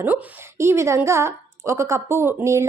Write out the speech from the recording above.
ఈ విధంగా ఒక కప్పు నీళ్ళ.